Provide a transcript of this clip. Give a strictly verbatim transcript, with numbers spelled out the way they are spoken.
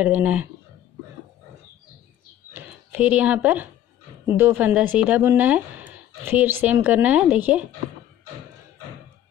कर देना है। फिर यहाँ पर दो फंदा सीधा बुनना है, फिर सेम करना है। देखिए।